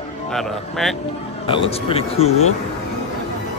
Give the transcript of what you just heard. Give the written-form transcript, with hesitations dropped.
I don't know. That looks pretty cool.